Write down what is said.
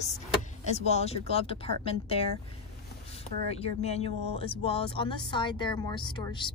As well as your glove department there for your manual, as well as on the side there, more storage.